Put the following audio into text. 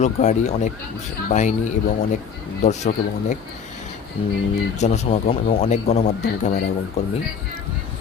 গাড়ি, অনেক বাহিনী এবং অনেক দর্শক এবং অনেক জনসমাগম এবং অনেক গণমাধ্যম ক্যামেরা কর্মী।